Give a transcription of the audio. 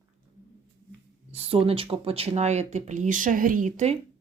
Сонечко починає тепліше гріти.